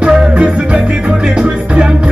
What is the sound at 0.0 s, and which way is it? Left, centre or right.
Music, centre.